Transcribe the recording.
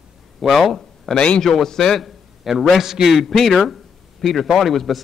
Well, an angel was sent and rescued Peter. Peter thought he was beside